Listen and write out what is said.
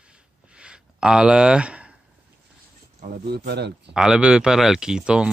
Ale były perelki. Ale były perelki. To